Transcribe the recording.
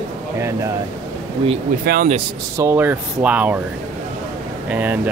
And we found this solar flower, and